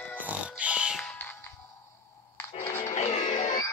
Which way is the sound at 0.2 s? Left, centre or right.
Centre.